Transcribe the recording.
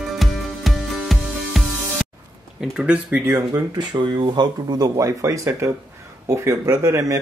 In today's video, I'm going to show you how to do the Wi-Fi setup of your Brother